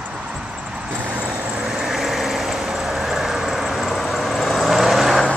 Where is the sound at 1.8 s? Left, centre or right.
Centre.